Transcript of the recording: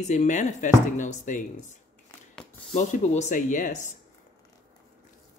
In manifesting those things? Most people will say yes.